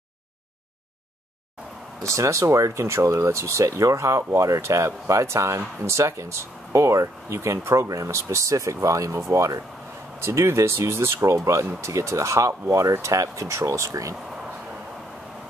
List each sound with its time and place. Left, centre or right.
2.0 s speech: right
10.2 s speech: right
11.3 s speech: right